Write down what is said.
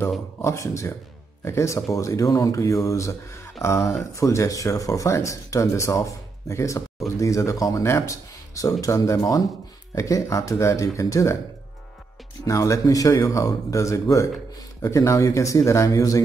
The options here. Okay, suppose you don't want to use full gesture for files, turn this off. Okay, suppose these are the common apps, so turn them on. Okay, after that you can do that. Now let me show you how does it work. Okay, now you can see that I'm using